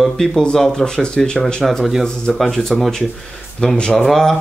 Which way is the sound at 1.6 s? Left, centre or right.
Centre.